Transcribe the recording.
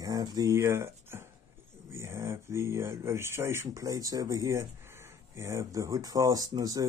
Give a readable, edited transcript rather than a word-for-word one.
We have the registration plates over here. We have the hood fasteners.